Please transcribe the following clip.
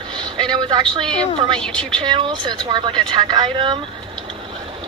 And it was actually for my YouTube channel, so it's more of like a tech item.